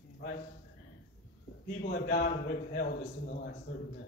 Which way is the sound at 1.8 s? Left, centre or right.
Left.